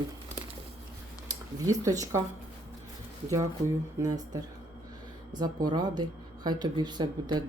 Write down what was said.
Вісточка. Дякую, Нестер, за поради. Хай тобі все буде.